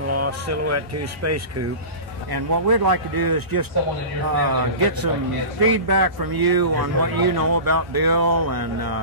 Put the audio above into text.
Silhouette 2 Space Coupe. And what we'd like to do is just get some feedback from you on what you know about Bill and